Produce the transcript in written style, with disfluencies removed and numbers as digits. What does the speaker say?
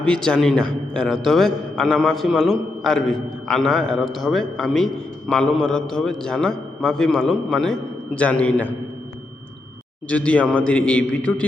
আরবি জানি না, এর অর্থ হবে আনা মাফি মালুম আরবি। আনা এর অর্থ হবে আমি, মালুম এর অর্থ হবে জানা, মাফি মালুম মানে জানি না। যদি আমাদের এই ভিডিওটি